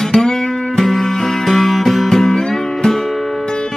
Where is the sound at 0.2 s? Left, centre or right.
Centre.